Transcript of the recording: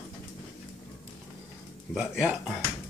But yeah.